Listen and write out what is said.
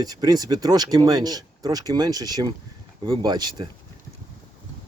В принципі, трошки менше, ніж ви бачите.